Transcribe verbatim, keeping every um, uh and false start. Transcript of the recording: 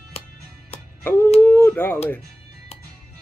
Oh, darling.